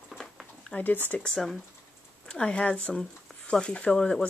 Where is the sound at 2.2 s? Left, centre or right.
Left.